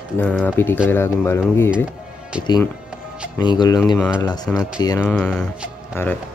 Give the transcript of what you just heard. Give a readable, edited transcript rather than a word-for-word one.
අපි ටික වෙලාවකින් බලමු කිව්වේ. ඉතින් මේගොල්ලොන්ගේ මාර ලස්සනක් තියෙනවා. අර.